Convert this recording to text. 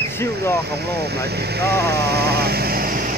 Siêu to khổng lồ mà chỉ có.